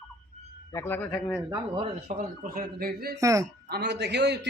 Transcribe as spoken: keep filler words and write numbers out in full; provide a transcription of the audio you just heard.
এক লাখ থাকবে দাম ঘরে সকাল পরশু দেখেছি। হ্যাঁ। আমাকে দেখে ওই।